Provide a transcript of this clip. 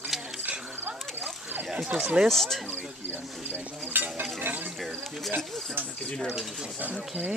With his list. Okay.